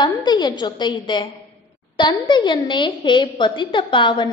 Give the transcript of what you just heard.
ತಂದೆಯ ಜೊತೆ ಇದೆ. ತಂದೆಯನ್ನೇ ಹೇ ಪತಿತ ಪಾವನ.